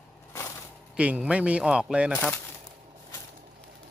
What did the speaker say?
กิ่งไม่มีออกเลยนะครับ